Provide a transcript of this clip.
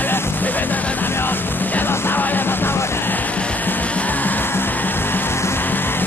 Nie zostało, nie zostało, nie.